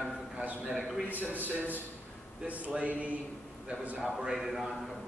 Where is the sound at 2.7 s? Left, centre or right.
Right.